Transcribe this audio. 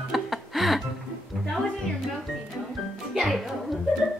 That was in your mouth, you know. Yeah, I know.